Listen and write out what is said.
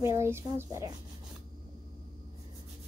Really smells better.